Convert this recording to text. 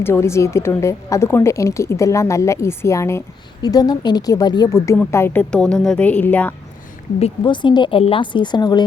ജോലി ചെയ്തിട്ടുണ്ട്. അതുകൊണ്ട് എനിക്ക് ഇതെല്ലാം നല്ല ഈസിയാണ്. ഇതൊന്നും എനിക്ക് വലിയ ബുദ്ധിമുട്ടായിട്ട് തോന്നുന്നതേ ഇല്ല. ബിഗ് ബോസിന്റെ എല്ലാ സീസണുകളിലും.